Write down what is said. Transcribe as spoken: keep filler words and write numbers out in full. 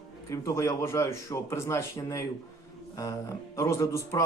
Крім того, я вважаю, що призначення нею е, розгляду справ.